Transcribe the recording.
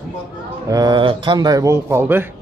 Кандай болуп калды?